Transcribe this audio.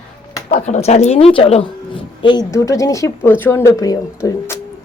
পাখাটা চালিয়ে নিই, চলো। এই দুটো জিনিসই প্রচণ্ড প্রিয় তো।